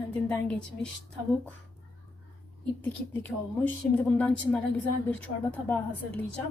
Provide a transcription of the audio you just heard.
Kendinden geçmiş tavuk iplik iplik olmuş. Şimdi bundan Çınar'a güzel bir çorba tabağı hazırlayacağım.